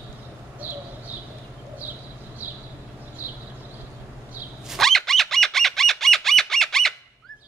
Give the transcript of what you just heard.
(no speech)